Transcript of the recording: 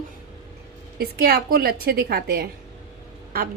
इसके आपको लच्छे दिखाते हैं। आप।